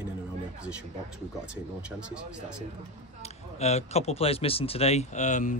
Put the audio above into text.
In and around the opposition box, we've got to take more chances. It's that simple. A couple of players missing today.